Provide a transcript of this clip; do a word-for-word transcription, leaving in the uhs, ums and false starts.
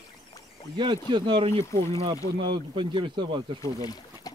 Я, честно говоря, не помню, надо, надо поинтересоваться, что там.